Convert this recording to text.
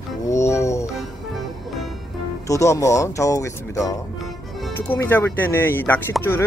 오, 저도 한번 잡아보겠습니다. 쭈꾸미 잡을 때는 이 낚싯줄을